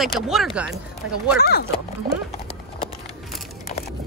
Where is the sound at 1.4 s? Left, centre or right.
Left.